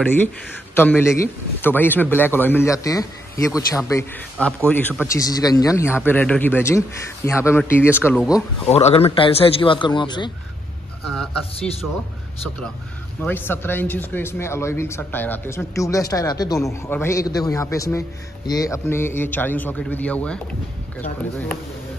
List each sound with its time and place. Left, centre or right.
0.7 s a man's voice: centre
8.7 s a man's voice: left
13.2 s a man's voice: centre